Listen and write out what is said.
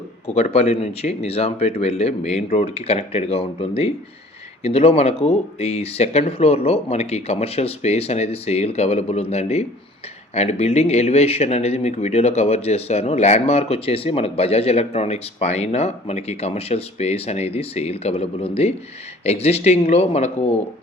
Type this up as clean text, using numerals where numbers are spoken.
కూకట్పల్లి నుంచి నిజాంపేట్ వెళ్ళే మెయిన్ రోడ్కి కనెక్టెడ్గా ఉంటుంది. ఇందులో మనకు ఈ సెకండ్ ఫ్లోర్లో మనకి కమర్షియల్ స్పేస్ అనేది సేల్కి అవైలబుల్ ఉందండి. And building elevation అనేది మీకు వీడియోలో కవర్ చేస్తాను. ల్యాండ్ మార్క్ వచ్చేసి మనకు బజాజ్ ఎలక్ట్రానిక్స్ పైన మనకి కమర్షియల్ స్పేస్ అనేది సేల్కి అవైలబుల్ ఉంది. ఎగ్జిస్టింగ్లో మనకు.